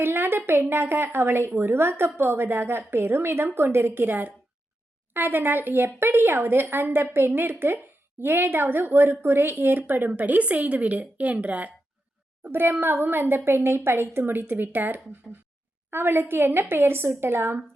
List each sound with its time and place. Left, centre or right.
0.0 s a woman's voice: right
12.4 s a woman's voice: right
15.3 s a sound: centre
15.9 s a woman's voice: right